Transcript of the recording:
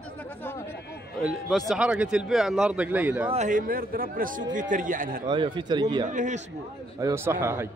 بس حركة البيع النهارده قليله يعني. والله ما يرضي ربنا السوق فيه ترجيع عنها. أيوه في ترجيع. ومن له أسبوع. أيوه صح يا حي.